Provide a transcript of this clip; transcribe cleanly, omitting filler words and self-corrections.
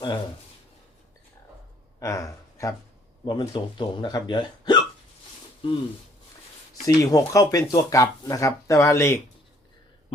ครับว่ามันตรงๆนะครับ เดี๋ยว 46เข้าเป็นตัวกลับนะครับ แต่ว่าเลข